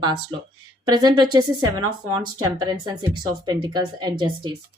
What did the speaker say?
పాస్ట్లో. Present వచ్చేసి Seven of Wands, Temperance and Six of Pentacles and Justice.